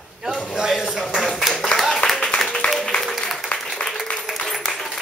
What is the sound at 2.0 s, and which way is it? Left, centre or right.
Applause, centre.